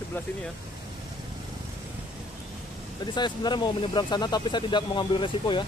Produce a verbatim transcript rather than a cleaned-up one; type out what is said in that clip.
Sebelah sini ya. Tadi saya sebenarnya mau menyeberang sana, tapi saya tidak mengambil resiko ya.